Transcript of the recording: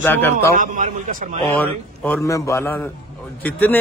अदा करता हूँ। और मैं बाला जितने।